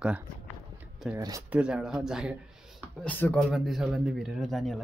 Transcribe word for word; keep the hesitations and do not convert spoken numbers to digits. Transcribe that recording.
त्यही भएर यस्तो जाडो जाके यसो गलबन्दी सलबन्दी भिरेर जाने होला।